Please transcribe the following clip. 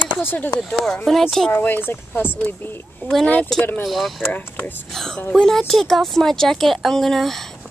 You're closer to the door. I'm as far away as I could possibly be. I have to go to my locker after. When I take off my jacket, I'm gonna.